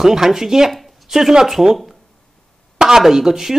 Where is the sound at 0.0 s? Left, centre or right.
Centre.